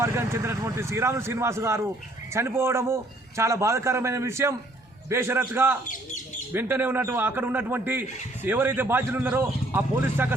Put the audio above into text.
వర్గానికి చెందినటువంటి శ్రీరామ శ్రీనివాస్ గారు చనిపోవడము చాలా బాధాకరమైన విషయం. బేషరత్గా వెంటనే అక్కడ ఉన్నటువంటి ఎవరైతే బాధ్యులు ఉన్నారో ఆ పోలీస్ శాఖ.